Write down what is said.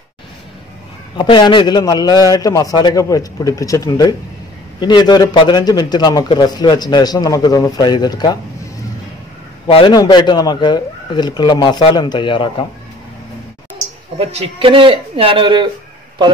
അപ്പോൾ ഞാൻ ഇതിൽ നല്ലതായിട്ട് മസാലയൊക്കെ പിടിപ്പിച്ചിട്ടുണ്ട്. ഇനി ഇതൊരു 15 മിനിറ്റ് നമുക്ക് റെസ്റ്റിൽ വെച്ചതിന് ശേഷം നമുക്കിതൊന്ന് ഫ്രൈ ചെയ്തെടുക്കാം. അപ്പോൾ അതിനു മുമ്പായിട്ട് നമുക്ക് ഇതിലേക്കുള്ള മസാല ഒന്ന് തയ്യാറാക്കാം. അപ്പോൾ ചിക്കന് ഞാനൊരു